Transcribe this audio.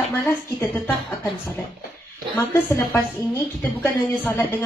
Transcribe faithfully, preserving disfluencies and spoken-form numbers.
Malas, kita tetap akan solat. Maka selepas ini kita bukan hanya solat dengan